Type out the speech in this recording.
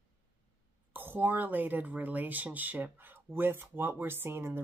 correlated relationship with what we're seeing in the